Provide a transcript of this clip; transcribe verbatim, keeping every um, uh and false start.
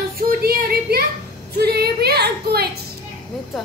Saudi Arabia, Saudi Arabia and Kuwait. متى؟